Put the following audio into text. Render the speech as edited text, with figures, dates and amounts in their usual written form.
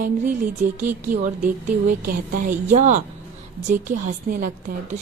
Angrily जेके की ओर देखते हुए कहता है, या। जेके हंसने लगता है। तो।